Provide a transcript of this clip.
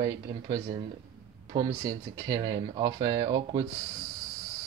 Rape in prison, promising to kill him. After an awkward.